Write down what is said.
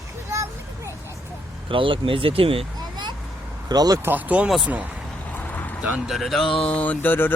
Krallık mezeti. Krallık mezeti mi? Evet. Krallık tahtı olmasın o. Dun dun dun dun.